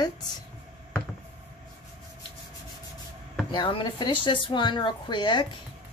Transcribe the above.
Now I'm going to finish this one real quick.